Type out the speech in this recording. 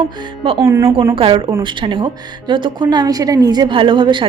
বা অন্য কোনো কারোর অনুষ্ঠানে হোক, যতক্ষণ না আমি সেটা নিজে ভালোভাবে।